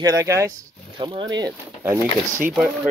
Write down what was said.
Hear that, guys? Come on in. And you can see her.